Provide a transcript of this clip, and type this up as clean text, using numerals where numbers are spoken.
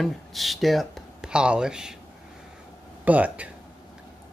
Step polish, but